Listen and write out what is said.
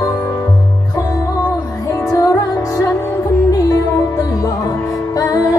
ขอให้เธอรักฉันคนเดียวตลอดไป